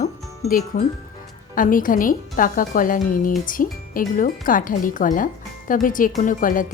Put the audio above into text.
দেখুন, আমি এখানে পাকা কলা নিয়ে নিয়েছি। এগুলো কাঁঠালি কলা, তবে যে কোনো কলাতে।